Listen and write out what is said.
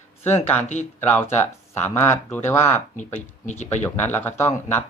ซึ่งการที่เราจะสามารถรู้ได้ว่ามีกี่ประโยคนั้น เราก็ต้องนับ